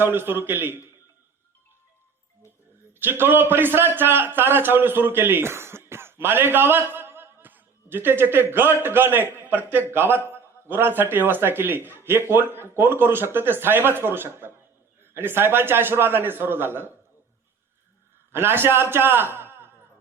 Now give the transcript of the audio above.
छावणी सुरू केली. चिखलोळ परिसरात चारा छावणी सुरू केली. मालेगावात जिथे जिथे गट गण आहेत, प्रत्येक गावात गुरांसाठी व्यवस्था केली. हे कोण कोण करू शकतं? ते साहेबच करू शकतात आणि साहेबांच्या आशीर्वादाने सर्व झालं. आणि अशा आमच्या.